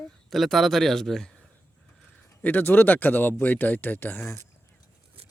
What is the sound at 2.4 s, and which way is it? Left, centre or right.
Speech, left.